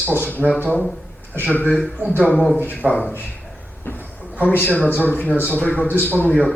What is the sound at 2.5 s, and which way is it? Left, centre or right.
Speech, left.